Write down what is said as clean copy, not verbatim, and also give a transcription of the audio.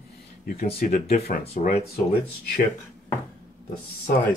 You can see the difference, right? So let's check the size.